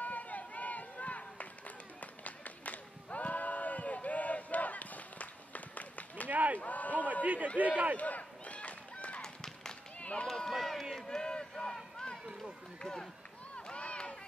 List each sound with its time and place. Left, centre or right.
0.0 s run: left
2.0 s a sound: left
6.2 s run: right
6.6 s a sound: left
7.5 s a man's voice: right
8.0 s run: left
9.2 s run: centre
9.9 s run: left
10.2 s run: centre
10.5 s run: centre
11.1 s run: left
13.6 s run: left